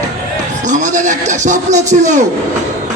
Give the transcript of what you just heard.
আমাদের একটা স্বপ্ন ছিল।